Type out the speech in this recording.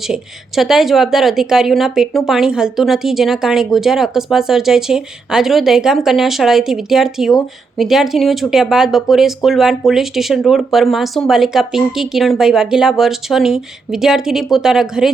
છે, છતાંય જવાબદાર અધિકારીઓના પેટનું પાણી હલતું નથી, જેના કારણે ગોજારા અકસ્માત સર્જાય છે. આજરોજ દહેગામ કન્યા શાળાએથી વિદ્યાર્થીનીઓ છૂટ્યા બાદ બપોરે school van police station road પર માસૂમ બાલિકા પિંકી કિરણભાઈ વાઘેલા, વર્ષ 6ની વિદ્યાર્થીની પોતાના ઘરે.